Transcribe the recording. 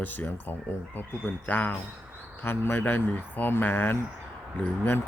เสียงขององค์พระผู้เป็นเจ้า ท่านไม่ได้มีข้อแม้นหรือเงื่อน